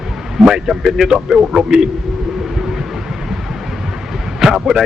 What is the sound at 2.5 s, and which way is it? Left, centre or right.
Vehicle, centre.